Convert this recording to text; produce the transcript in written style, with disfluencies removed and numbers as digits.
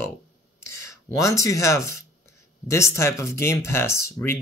Once you have this type of Gamepass.